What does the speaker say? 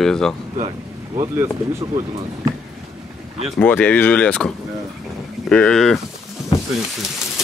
Вязал. Так, вот леска, видишь, уходит у нас? Вот, я вижу леску. Да.